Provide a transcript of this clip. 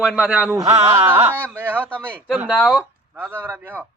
માથે આનું છે. હા. બેહો તમે. ચમ ના આવો? ના જવરા, બેહો.